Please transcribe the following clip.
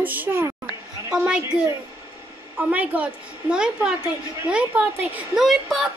Chão. Oh my God. Oh my God. Não importem, não importem, não importem.